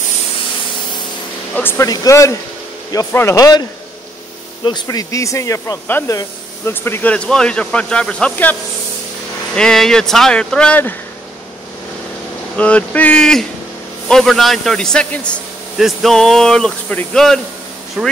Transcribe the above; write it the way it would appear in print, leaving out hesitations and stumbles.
Looks pretty good. Your front hood looks pretty decent. Your front fender looks pretty good as well. Here's your front driver's hubcap. And your tire thread would be over 9 30 seconds. This door looks pretty good.